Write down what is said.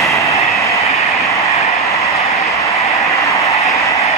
(no speech)